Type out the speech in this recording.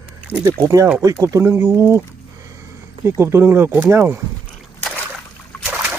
นี่จะกบเงาโอ้ยกบตัวหนึงอยู่ นี่กบตัวหนึงเลยกบเงา